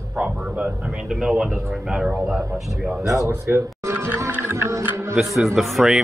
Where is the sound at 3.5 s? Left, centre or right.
Right.